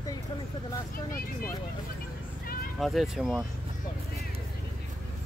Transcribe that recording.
Are you coming for the last one or two more? I'll do two more.